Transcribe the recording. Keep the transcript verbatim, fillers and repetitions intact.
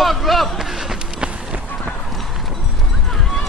Rob!